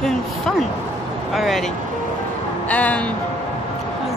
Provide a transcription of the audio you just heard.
Been fun already.